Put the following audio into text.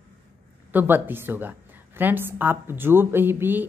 तो 32 होगा। फ्रेंड्स, आप जो भी